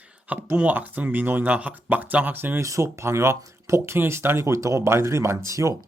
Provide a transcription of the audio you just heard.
학부모 악성 민원이나 막장 학생의 수업 방해와 폭행에 시달리고 있다고 말들이 많지요.